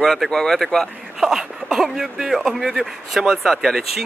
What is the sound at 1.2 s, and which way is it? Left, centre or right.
Speech, centre.